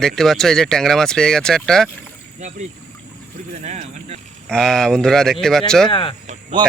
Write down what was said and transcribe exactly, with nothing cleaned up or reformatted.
দেখতে পাচ্ছ এই যে ট্যাংরা মাছ পেয়ে গেছে একটা। হ্যাঁ বন্ধুরা, দেখতে পাচ্ছ।